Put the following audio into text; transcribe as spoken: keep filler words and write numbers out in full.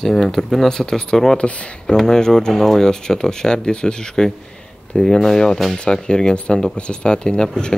Ėmėm turbinas atrestauruotas, pilnai, žodžiu, naujos čia tos šerdys visiškai. Tai viena jo ten, sakė, irgi ant stendo pasistatė, nepučia.